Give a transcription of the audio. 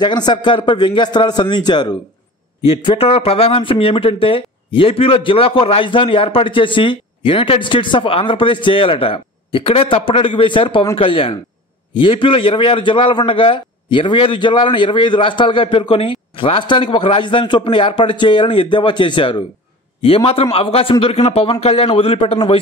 జగన్ సర్కారుపై వ్యంగ్యాస్త్రాలు సంధించారు. ఈ ట్విట్టర్లో ప్రధానాంశం ఏమిటంటే, ఏపీలో జిల్లాకు రాజధాని ఏర్పాటు చేసి United states of Andhra Pradesh చేయాలట. ఇక్కడే తప్పటడుగు వేశారు పవన్ కళ్యాణ్. ఏపీలో 26 జిల్లాలు ఉండగా 25 జిల్లాలను 25 రాష్ట్రాలుగా పేర్కొని రాష్ట్రానికి ఒక రాజధాని చొప్పున ఏర్పాటు చేయాలని ఎద్దేవా చేశారు. ఏమాత్రం అవకాశం దొరికిన పవన్ కళ్యాణ్ వదిలిపెట్టని.